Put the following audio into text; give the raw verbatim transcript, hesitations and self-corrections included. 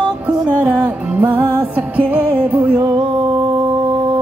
僕なら今叫ぶよ。